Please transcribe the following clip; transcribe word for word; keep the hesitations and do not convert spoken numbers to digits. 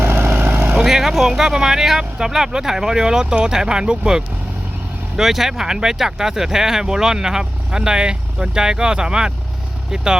โอเคครับผมก็ประมาณนี้ครับสำหรับรถไถพอเดียวรถโตไถผ่านบุกเบิก โดยใช้ผานใบจักรตาเสือแท้ไฮโบลอนนะครับ ท่านใดสนใจก็สามารถ ติดต่อ